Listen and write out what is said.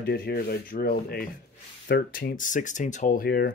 I did here is I drilled a 13th, 16th hole here.